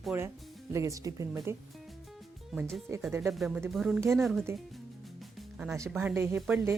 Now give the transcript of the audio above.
पोळ्या लगेच टिफिनमध्ये म्हणजेच एखाद्या डब्यामध्ये भरून घेणार होते. आणि असे भांडे हे पडले.